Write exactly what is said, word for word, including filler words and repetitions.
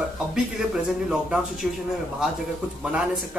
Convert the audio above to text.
अभी के लिए presently lockdown situation में मैं बाहर जाकर कुछ बना नहीं सकता।